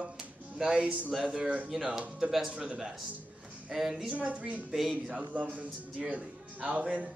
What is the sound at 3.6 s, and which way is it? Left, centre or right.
Speech, centre.